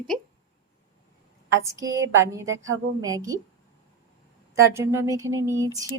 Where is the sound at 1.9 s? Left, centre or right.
Centre.